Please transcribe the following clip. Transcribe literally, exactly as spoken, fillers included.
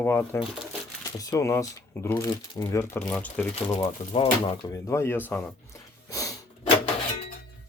Ось у нас другий інвертор на чотири кіловати. Два однакові, два E S A N.